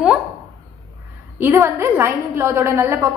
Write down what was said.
இது வந்து லைனிங் கிளாத்தோட நல்ல பக்கம்.